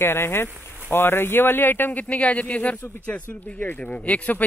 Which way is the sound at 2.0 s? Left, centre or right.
Left.